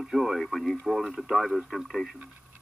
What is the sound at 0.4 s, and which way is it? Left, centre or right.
Speech, centre.